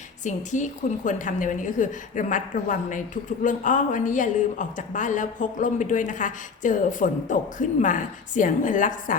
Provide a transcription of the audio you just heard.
สิ่งที่คุณควรทำในวันนี้ก็คือระมัดระวังในทุกๆเรื่องอ้อวันนี้อย่าลืมออกจากบ้านแล้วพกร่มไปด้วยนะคะ เจอฝนตกขึ้นมาเสียเงินรักษา